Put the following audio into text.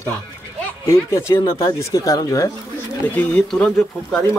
ईंट का चेन रहता है, जिसके कारण जो है देखिए ये तुरंत जो फुफकारी।